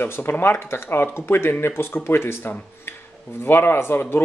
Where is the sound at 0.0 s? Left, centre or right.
Left.